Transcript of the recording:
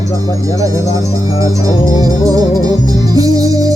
Zaꞈ pa yaꞈ leh vaˇ paˍ cawˬ.